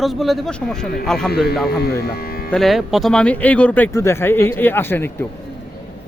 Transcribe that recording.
খরচ বলে দেবো, সমস্যা নেই। আলহামদুলিল্লাহ, আলহামদুলিল্লাহ। তাহলে প্রথম আমি এই গরুটা একটু দেখাই। এই আসেন একটু।